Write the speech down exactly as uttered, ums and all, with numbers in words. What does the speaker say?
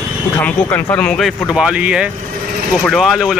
क्योंकि हमको कंफर्म हो गई फुटबॉल ही है, वो फुटबॉल है वो।